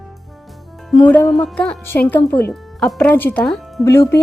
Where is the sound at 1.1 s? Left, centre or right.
Centre.